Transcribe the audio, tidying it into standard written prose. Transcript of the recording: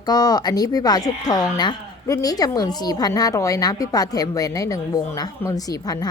ก็อันนี้พี่ปาชุบทองนะ รุ่นนี้จะ14,500นะ พี่ปาแถมแหวนให้หนึ่งวงนะ14,500